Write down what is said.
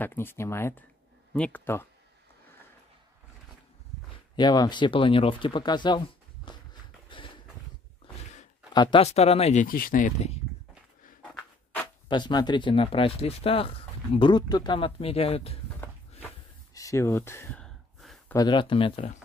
Так не снимает. Никто. Я вам все планировки показал. А та сторона идентична этой. Посмотрите на прайс-листах. Брутто там отмеряют. Все вот квадратные метры.